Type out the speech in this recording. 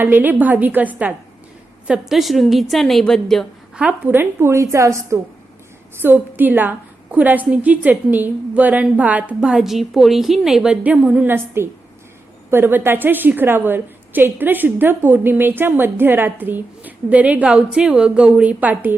आलेले भाविक असतात. सप्तशृंगीचा नैवेद्य हा पुरणपोळीचा असतो. सोबतीला खुरासणीची चटणी, वरण भात, भाजी पोळी ही नैवेद्य म्हणून असते. पर्वताच्या शिखरावर चैत्र शुद्ध पौर्णिमेच्या मध्यरात्री दरेगावचे व गवळी पाटील.